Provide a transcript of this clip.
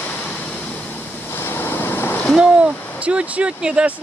Ну, чуть-чуть не дошло.